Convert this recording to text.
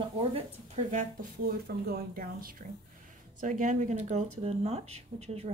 The orbit to prevent the fluid from going downstream. So again, we're going to go to the notch, which is right.